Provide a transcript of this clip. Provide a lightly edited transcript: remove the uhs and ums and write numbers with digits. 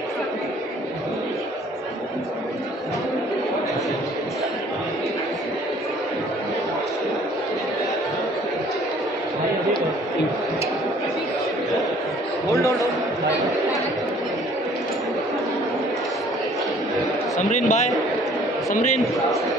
Hold, hold, hold. Samreen bye. Samreen.